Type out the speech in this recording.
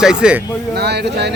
চাইছে? না, এটা চাই।